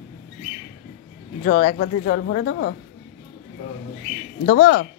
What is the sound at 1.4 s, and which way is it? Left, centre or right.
A woman's voice, left.